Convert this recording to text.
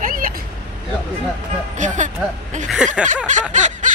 لا.